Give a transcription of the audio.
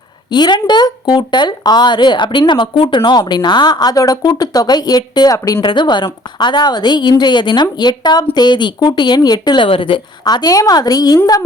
2 கூட்டல் 6 அப்படின்னு நம்ம கூட்டணும் அப்படின்னா அதோட கூட்டுத்தொகை 8 அப்படின்றது வரும். அதாவது இன்றைய தினம் 8ஆம் தேதி கூட்டு எண் 8ல வருது. அதே மாதிரி இந்த